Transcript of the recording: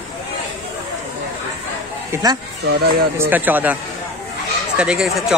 कितना? 14,000। इसका 14, इसका देखिए, इसका।